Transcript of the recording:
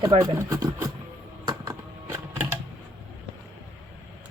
পারবেন।